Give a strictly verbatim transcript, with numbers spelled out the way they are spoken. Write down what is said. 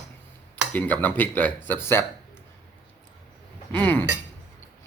กินกับน้ำพริกเลยแซ่บๆ อืม